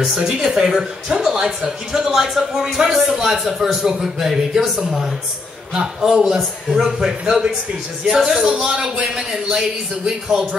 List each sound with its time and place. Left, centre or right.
0.0 s speech: centre
6.0 s speech: centre
8.6 s a man's voice: centre